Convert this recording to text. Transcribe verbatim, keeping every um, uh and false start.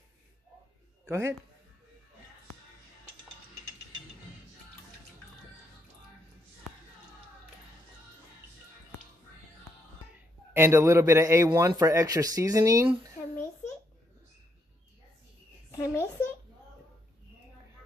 Go ahead. And a little bit of A one for extra seasoning. Can I see? Can I see?